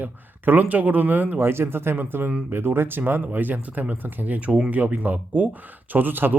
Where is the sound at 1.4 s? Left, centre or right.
Right.